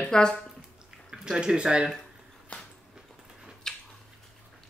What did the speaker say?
That's so two-sided.